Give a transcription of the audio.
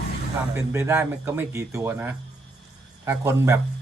ความเป็นไปได้มันก็ไม่กี่ตัวนะ ถ้าคนแบบ